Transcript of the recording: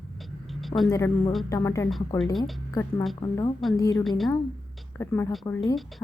ಒಂದೆರಡು ಮೂರು ಟೊಮೆಟೊ ಹಣ್ಣು ಹಾಕ್ಕೊಳ್ಳಿ ಕಟ್ ಮಾಡಿಕೊಂಡು. ಒಂದು ಈರುಳ್ಳಿನ ಕಟ್ ಮಾಡಿ ಹಾಕ್ಕೊಳ್ಳಿ.